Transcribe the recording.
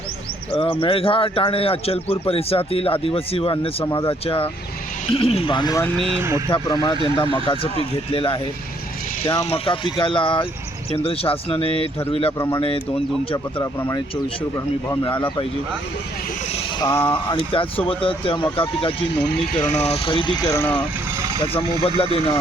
मेळघाट आणि अचलपूर परिसरातील आदिवासी व अन्य समाजाच्या बांधवांनी मोठ्या प्रमाणात यंदा मकाचं पीक घेतलेलं आहे. त्या मका पिकाला केंद्र शासनाने ठरविल्याप्रमाणे 2 जूनच्या पत्राप्रमाणे 2400 रुपये हमी भाव मिळाला पाहिजे आणि त्याचसोबतच त्या मका पिकाची नोंदणी करणं, खरेदी करणं, त्याचा मोबदला देणं.